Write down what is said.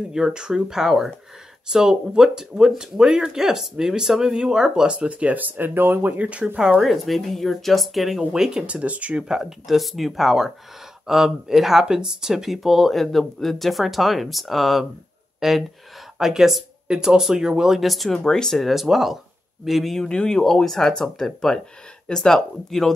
Your true power. So what are your gifts? Maybe some of you are blessed with gifts and knowing what your true power is. Maybe you're just getting awakened to this new power. It happens to people in the different times. And I guess it's also your willingness to embrace it as well. Maybe you knew you always had something, but is that, you know,